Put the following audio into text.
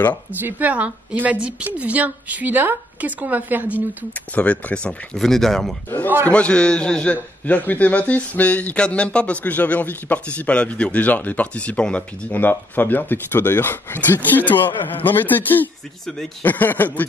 Là. J'ai peur, hein. Il m'a dit, Pete, viens, je suis là. Qu'est-ce qu'on va faire? Dis-nous tout. Ça va être très simple. Venez derrière moi. Parce que moi, j'ai recruté Mathis, mais il cadre même pas parce que j'avais envie qu'il participe à la vidéo. Déjà, les participants, on a Pidi, on a Fabien. T'es qui toi d'ailleurs? T'es qui toi? Non mais t'es qui? C'est qui ce mec? T'es